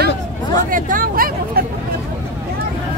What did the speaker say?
Sorvetão?